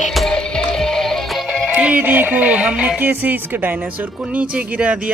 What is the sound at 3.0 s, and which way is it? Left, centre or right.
Speech, right.